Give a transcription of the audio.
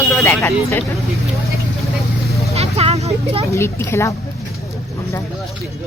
দেখাচ্ছে। লিট্টি খেলাম আমরা।